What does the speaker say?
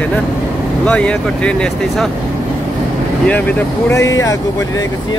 होइन। ल यहाँको ट्रेन यस्तै छ, यहाँभित्र पुरै आगो बलिरहेको छ।